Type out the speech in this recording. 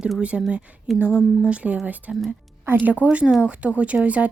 Друзями і новими можливостями. А для кожного, хто хоче взяти